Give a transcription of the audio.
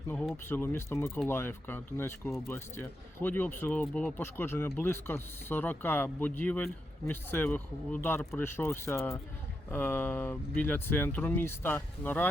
Обстрілу міста Миколаївка Донецької області. В ході обстрілу було пошкоджено близько 40 будівель місцевих. Удар прийшовся біля центру міста. Наразі